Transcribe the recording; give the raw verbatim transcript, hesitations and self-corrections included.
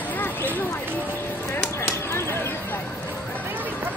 Yeah, I don't know why you serve her.